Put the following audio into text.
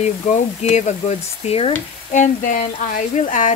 You go, give a good stir, and then I will add